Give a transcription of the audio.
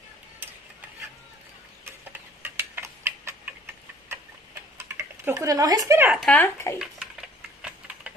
Procura não respirar, tá, Kaique?